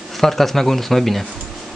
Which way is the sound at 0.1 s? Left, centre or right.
Centre.